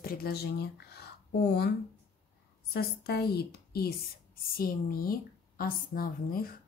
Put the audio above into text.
Предложение. Он состоит из 7 основных.